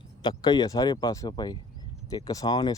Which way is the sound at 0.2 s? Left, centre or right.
Centre.